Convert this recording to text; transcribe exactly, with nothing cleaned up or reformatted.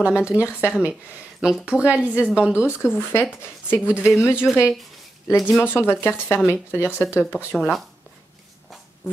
La maintenir fermée. Donc pour réaliser ce bandeau, ce que vous faites, c'est que vous devez mesurer la dimension de votre carte fermée, c'est-à-dire cette portion-là.